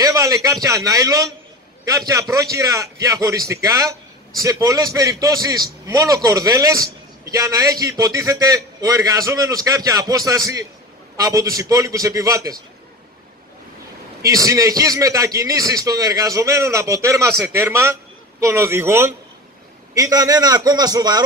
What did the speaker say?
Έβαλε κάποια νάιλον, κάποια πρόχειρα διαχωριστικά, σε πολλές περιπτώσεις μόνο κορδέλες, για να έχει υποτίθεται ο εργαζόμενος κάποια απόσταση από τους υπόλοιπους επιβάτες. Οι συνεχείς μετακινήσεις των εργαζομένων από τέρμα σε τέρμα των οδηγών ήταν ένα ακόμα σοβαρό